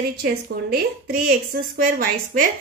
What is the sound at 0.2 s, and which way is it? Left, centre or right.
A woman's voice, right.